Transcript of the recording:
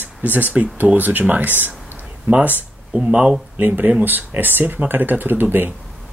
Desrespeitoso demais. Mas o mal, lembremos, é sempre uma caricatura do bem.